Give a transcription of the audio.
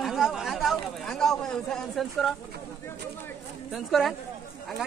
আঙ্গাও আঙ্গাও আঙ্গাও, sense করো, sense করেন।